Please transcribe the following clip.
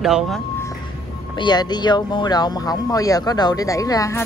Đồ hết. Bây giờ đi vô mua đồ mà không bao giờ có đồ để đẩy ra hết.